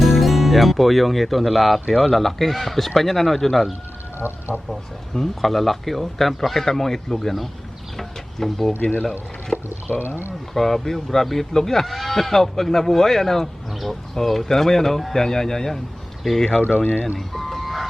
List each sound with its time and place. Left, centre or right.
0.0 s speech: centre
5.1 s speech: centre
7.9 s a sound: centre
8.8 s speech: left
9.5 s speech: left
10.5 s speech: centre
11.9 s speech: centre
13.7 s speech: centre
14.4 s speech: centre
16.6 s speech: left
17.2 s chicken: centre